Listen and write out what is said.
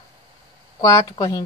4 correntinhas.